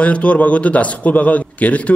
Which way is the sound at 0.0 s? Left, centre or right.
Left.